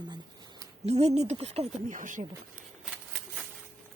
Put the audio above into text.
Мене. Ну ви не допускайте моїх ошибок.